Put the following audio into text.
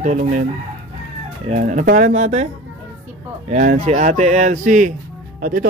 Tulong na yun. Ayan. Ano pangalan mo, ate? LC po. Ayan, si Ate LC. At ito,